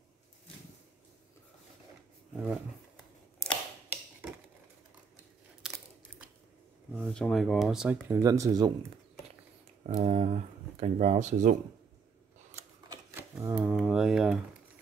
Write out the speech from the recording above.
Đây bạn. Trong này có sách hướng dẫn sử dụng, cảnh báo sử dụng. Đây là.